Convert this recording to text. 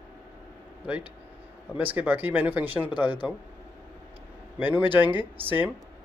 Right. अब मैं इसके बाकी मेनू फंक्शंस बता देता हूँ। मेनू में जाएंगे, सेम।